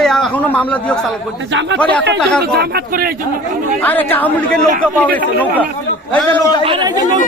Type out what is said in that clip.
এখনো মামলা দিয়ে চালু করছে। এত টাকা জামাত করে এই জন্য। আর একটা আওয়ামী লীগের নৌকা পাওয়া গেছে, নৌকা, এই যে নৌকা।